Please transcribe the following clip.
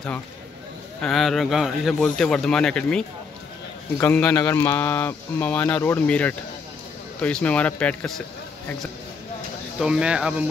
हाँ, इसे बोलते हैं वर्धमान एकेडमी, गंगानगर मवाना रोड, मेरठ। तो इसमें हमारा पैट का एग्ज़ाम। तो मैं अब।